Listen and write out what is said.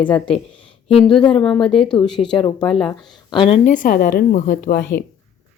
जाते. हिंदू धर्मामध्ये तुळशीच्या रोपाला अनन्यसाधारण महत्त्व आहे.